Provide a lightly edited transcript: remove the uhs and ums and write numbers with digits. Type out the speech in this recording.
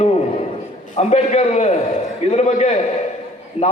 ಅಂಬೇಡ್ಕರ್ ಇದರ ಬಗ್ಗೆ.